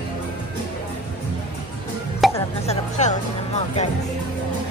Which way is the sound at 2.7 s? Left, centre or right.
Left.